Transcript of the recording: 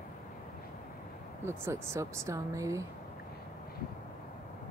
Looks like soapstone maybe.